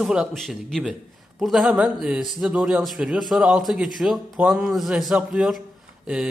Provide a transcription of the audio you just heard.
0.67 gibi. Burada hemen size doğru yanlış veriyor. Sonra alta geçiyor. Puanınızı hesaplıyor.